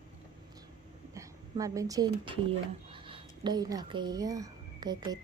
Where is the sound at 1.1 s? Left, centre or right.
Centre.